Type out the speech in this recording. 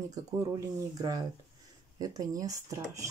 Никакой роли не играют. Это не страшно.